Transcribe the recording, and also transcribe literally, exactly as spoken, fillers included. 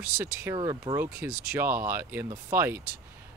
Cetera broke his jaw in the fight,